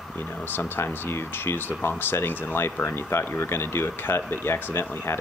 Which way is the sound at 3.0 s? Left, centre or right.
Left.